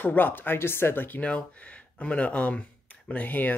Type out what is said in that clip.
Corrupt. I just said, like, you know, I'm gonna hand.